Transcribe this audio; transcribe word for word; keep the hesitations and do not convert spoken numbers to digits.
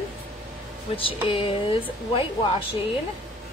Which is whitewashing.